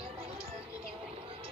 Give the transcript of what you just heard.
Nobody told me there weren't going to.